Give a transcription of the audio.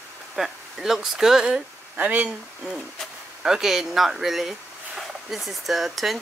But it looks good. I mean, okay, not really. This is the